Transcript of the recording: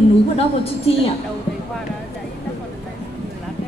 Núi của Double Tutti ạ.